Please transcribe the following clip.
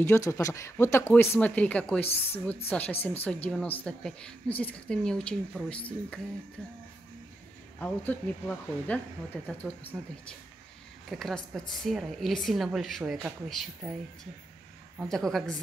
Идет, вот, пожалуйста. Вот такой, смотри, какой, вот Саша, 795. Ну, здесь как-то мне очень простенько это. А вот тут неплохой, да? Вот этот вот, посмотрите. Как раз под серое. Или сильно большое, как вы считаете? Он такой, как